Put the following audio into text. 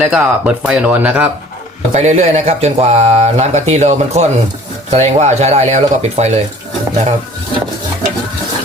แล้วก็เปิดไฟอ่อนๆนะครับไปเรื่อยๆนะครับ จนกว่าน้ำกะทิเรามันข้นแสดงว่าใช้ได้แล้วแล้วก็ปิดไฟเลยนะครับ